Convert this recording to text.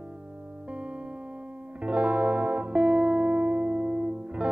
(no speech)